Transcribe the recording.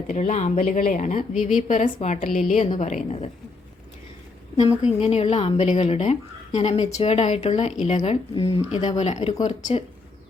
തരത്തിലുള്ള ആമ്പലുകളെയാണ് വിവിപെറസ് water lily എന്ന് പറയുന്നത്. നമുക്ക് ഇങ്ങനെയുള്ള ആമ്പലുകളുടെ ഇങ്ങനെ മെച്ചുവേർഡായിട്ടുള്ള ഇലകൾ ഇതേപോലെ ഒരു കുറച്ച്